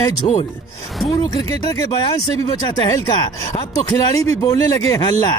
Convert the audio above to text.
है झोल। पूर्व क्रिकेटर के बयान से भी बचा तहलका, अब तो खिलाड़ी भी बोलने लगे हल्ला।